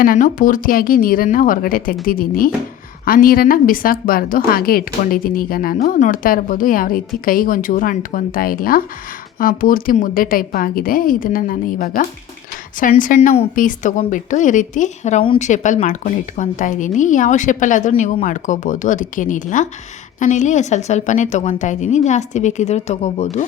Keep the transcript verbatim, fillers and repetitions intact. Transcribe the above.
ನಾನು ಪೂರ್ತಿಯಾಗಿ ನೀರನ್ನು ಹೊರಗಡೆ ತೆಗೆದಿದ್ದೀನಿ. ಆ ನೀರನ್ನು ಬಿಸಾಕಬಾರ್ದು, ಹಾಗೆ ಇಟ್ಕೊಂಡಿದ್ದೀನಿ. ಈಗ ನಾನು ನೋಡ್ತಾ ಇರ್ಬೋದು ಯಾವ ರೀತಿ ಕೈಗೆ ಒಂಚೂರು ಅಂಟ್ಕೊತಾ ಇಲ್ಲ, ಪೂರ್ತಿ ಮುದ್ದೆ ಟೈಪ್ ಆಗಿದೆ. ಇದನ್ನು ನಾನು ಇವಾಗ ಸಣ್ಣ ಸಣ್ಣ ಪೀಸ್ ತೊಗೊಂಡ್ಬಿಟ್ಟು ಈ ರೀತಿ ರೌಂಡ್ ಶೇಪಲ್ಲಿ ಮಾಡ್ಕೊಂಡು ಇಟ್ಕೊತಾ ಇದ್ದೀನಿ. ಯಾವ ಶೇಪಲ್ಲಾದರೂ ನೀವು ಮಾಡ್ಕೋಬೋದು, ಅದಕ್ಕೇನಿಲ್ಲ. ನಾನಿಲ್ಲಿ ಸ್ವಲ್ಪ ಸ್ವಲ್ಪನೇ ತೊಗೊತಾ ಇದ್ದೀನಿ, ಜಾಸ್ತಿ ಬೇಕಿದ್ದರೂ ತೊಗೋಬೋದು.